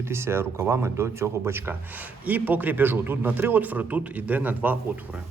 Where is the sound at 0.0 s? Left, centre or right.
Centre.